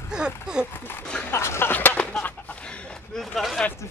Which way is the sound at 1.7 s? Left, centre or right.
Left.